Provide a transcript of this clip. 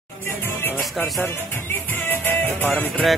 नमस्कार sir, farm track.